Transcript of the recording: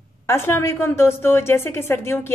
अस्सलाम वालेकुम दोस्तों, जैसे कि सर्दियों की।